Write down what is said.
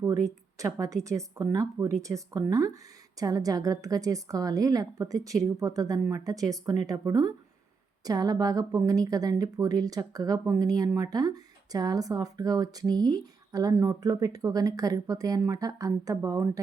పూరి చపాతీ చేసుకున్న, పూరి చేసుకున్న చాలా జాగ్రత్తగా చేసుకోవాలి, లేకపోతే చిరిగిపోతుంది అనమాట చేసుకునేటప్పుడు. చాలా బాగా పొంగినాయి కదండి పూరీలు, చక్కగా పొంగినాయి అనమాట. చాలా సాఫ్ట్గా వచ్చినాయి. అలా నోట్లో పెట్టుకోగానే కరిగిపోతాయి అనమాట, అంత బాగుంటాయి.